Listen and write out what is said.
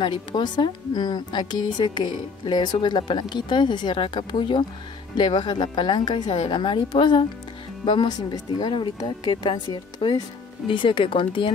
Mariposa. Aquí dice que le subes la palanquita y se cierra el capullo, le bajas la palanca y sale la mariposa. Vamos a investigar ahorita qué tan cierto es. Dice que contiene.